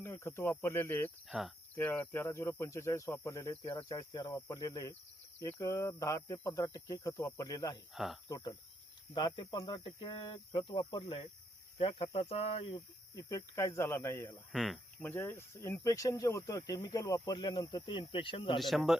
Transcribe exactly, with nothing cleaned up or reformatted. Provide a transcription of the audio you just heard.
खत वापरलेले आहेत. हा. ते तेरा झिरो पंचेचाळीस वापरलेले, तेरा चाळीस तेरा वापरलेले आहे. एक दहा ते पंधरा टक्के खत वापरलेलं आहे. हा. टोटल दहा ते पंधरा टक्के खत वापरलंय. त्या खताचा इफेक्ट काहीच झाला नाही याला. हम्म. म्हणजे इन्फेक्शन जे होतं केमिकल वापरल्यानंतर ते इन्फेक्शन झालं नाही. म्हणजे शंभर.